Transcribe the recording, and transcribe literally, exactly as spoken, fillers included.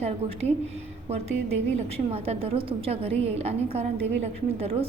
चार गोष्टीवरती देवी लक्ष्मी माता दररोज तुमच्या घरी येईल आणि कारण देवी लक्ष्मी दररोज.